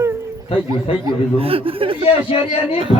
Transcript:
થઈ ગયું, થઈ ગયું બીજું. શેરીએ શેરીએની.